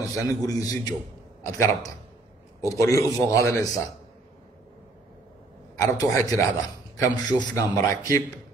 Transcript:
Nin gurigiisii joog aad ka rabtaa ood qoryo usoo qaadanaysaa. Carabtu waxay tidhaahdaa: "Kam shufna maraakiib."